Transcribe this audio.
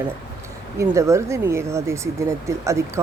இந்த வருதினி ஏகாதசி தினத்தில் அதிகாலை.